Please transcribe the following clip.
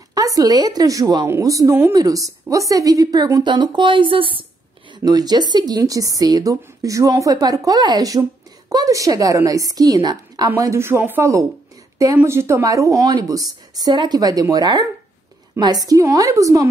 As letras, João, os números. Você vive perguntando coisas. No dia seguinte, cedo, João foi para o colégio. Quando chegaram na esquina, a mãe do João falou: Temos de tomar o ônibus. Será que vai demorar? Mas que ônibus, mamãe?